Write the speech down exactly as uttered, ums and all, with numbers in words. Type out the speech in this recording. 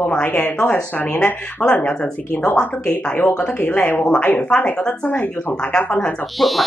買嘅，都係上年咧，可能有陣時見到哇都幾抵喎，覺得幾靚喎，買完翻嚟覺得真係要同大家分享，就 group 埋。